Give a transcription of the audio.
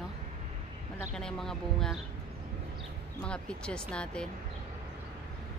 Malaki na yung mga bunga. Mga peaches natin.